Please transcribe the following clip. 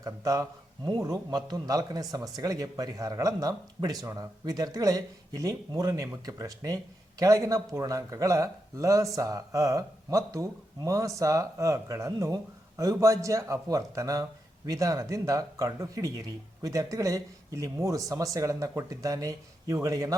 ಮೂರು ಮತ್ತು ನಾಲ್ಕನೇ ಸಮಸ್ಯೆಗಳಿಗೆ ಪರಿಹಾರಗಳನ್ನು ಬಿಡಿಸೋಣ. ವಿದ್ಯಾರ್ಥಿಗಳೇ, ಇಲ್ಲಿ ಮೂರನೇ ಮುಖ್ಯ ಪ್ರಶ್ನೆ, ಕೆಳಗಿನ ಪೂರ್ಣಾಂಕಗಳ ಲ ಸ ಅ ಮತ್ತು ಮ ಸ ಅಗಳನ್ನು ಅವಿಭಾಜ್ಯ ಅಪವರ್ತನ ವಿಧಾನದಿಂದ ಕಂಡು ಹಿಡಿಯಿರಿ. ವಿದ್ಯಾರ್ಥಿಗಳೇ, ಇಲ್ಲಿ ಮೂರು ಸಮಸ್ಯೆಗಳನ್ನು ಕೊಟ್ಟಿದ್ದಾನೆ. ಇವುಗಳಿಗೆ ನಾವು.